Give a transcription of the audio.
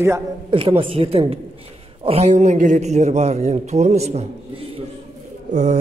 Iltimas, erteń rayonnan keletinler bar, endi tuwrı emes pa?